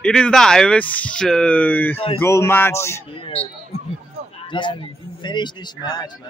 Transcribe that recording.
It is the highest goal match. Just finish this match, man.